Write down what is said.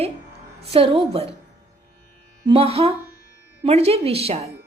सरोवर, महा म्हणजे विशाल.